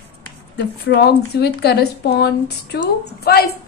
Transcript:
The frog's width corresponds to 5.